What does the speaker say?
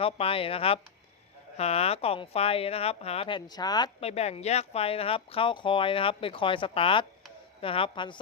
เข้าไปนะครับ หากล่องไฟนะครับ หาแผ่นชาร์จไปแบ่งแยกไฟนะครับ เข้าคอยนะครับเป็นคอยสตาร์ท นะครับ